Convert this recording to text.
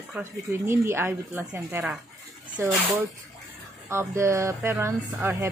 Cross between Nindii with Lasianthera. So both of the parents are